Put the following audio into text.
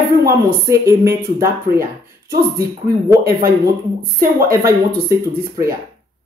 Everyone must say amen to that prayer. Just decree whatever you want, say whatever you want to say to this prayer.